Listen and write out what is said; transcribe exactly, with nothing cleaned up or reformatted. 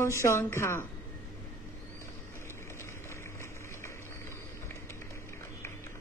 双卡。